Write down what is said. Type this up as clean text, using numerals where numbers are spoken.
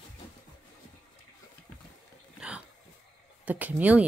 The chameleon.